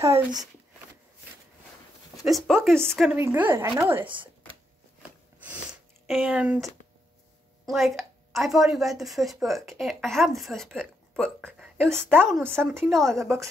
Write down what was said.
Because this book is going to be good. I know this. And, like, I've already read the first book. And I have the first book. That one was $17 at